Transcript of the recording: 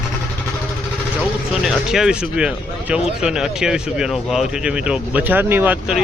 1428 રૂપિયા, 1428 રૂપિયાનો ભાવ થયો છે મિત્રો. બજારની વાત કરીએ.